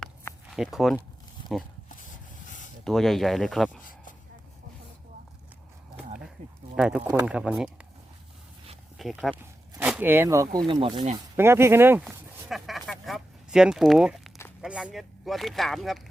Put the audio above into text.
เห็ดโคนนี่ตัวใหญ่ ๆ เลยครับ ได้ทุกคนครับวันนี้ โอเคครับ ไอ้เอ็นบอกกุ้งจะหมดแล้วเนี่ย เป็นไงพี่คนนึง ครับ เซียนปู กำลังจะตัวที่สามครับ